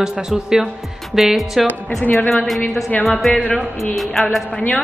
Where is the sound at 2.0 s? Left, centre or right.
Left.